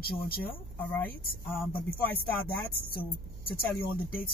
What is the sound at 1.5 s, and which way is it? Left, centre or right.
Speech, centre.